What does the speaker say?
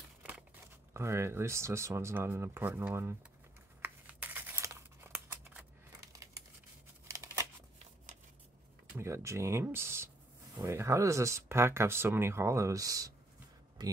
Alright, at least this one's not an important one. We got James. Wait, how does this pack have so many holos?